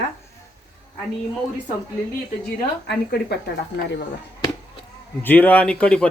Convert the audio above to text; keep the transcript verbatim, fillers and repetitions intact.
आणि मोहरी संपलेली तर जिरं आणि कढीपत्ता टाकणार आहे बघा. जिरा आणि कढीपत्ता.